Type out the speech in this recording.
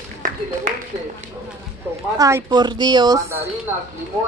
Chile dulce, tomate, Ay, por Dios. Mandarinas, limón.